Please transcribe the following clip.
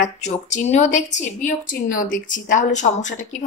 যোগ চিহ্নও দেখছি, বিয়োগ চিহ্নও দেখছি, তাহলে সমস্যাটা কিভাবে?